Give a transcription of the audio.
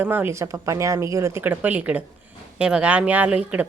माऊलीच्या पप्पाने आम्ही गेलो तिकडं पलीकडं. हे बघा, आम्ही आलो इकडं.